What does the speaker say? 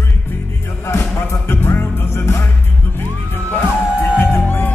Meteorite, but underground doesn't like you, the meteorite.